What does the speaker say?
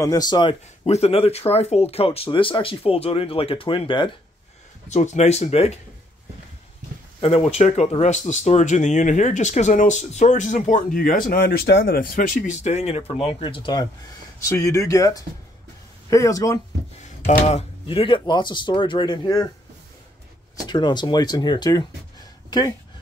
On this side with another trifold couch. So this actually folds out into like a twin bed. So it's nice and big. And then we'll check out the rest of the storage in the unit here, just because I know storage is important to you guys, and I understand that, especially if you're staying in it for long periods of time. So you do get, hey, how's it going? You do get lots of storage right in here. Let's turn on some lights in here too. Okay.